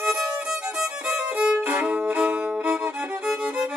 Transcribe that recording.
(no speech)